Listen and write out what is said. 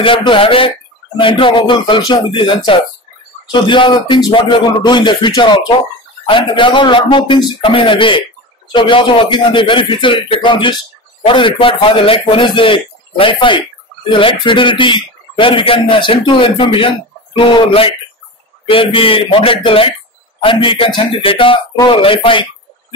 They have to have an interoperable solution with the sensors. So these are the things what we are going to do in the future also, and we have got a lot more things coming in the way. So we are also working on the very future technologies, what is required for the, like one is the Li-Fi, the light fidelity, where we can send through the information through light, where we modulate the light and we can send the data through Li-Fi.